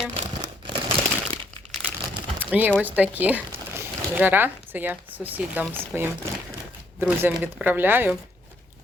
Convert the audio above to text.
І ось такі жара. Це я сусідам своїм друзям відправляю.